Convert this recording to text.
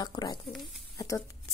Аккуратнее. А то.